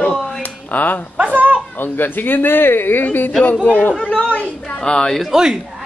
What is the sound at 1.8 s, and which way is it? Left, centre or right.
Speech, left.